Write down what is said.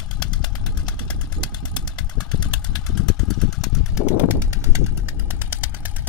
(no speech)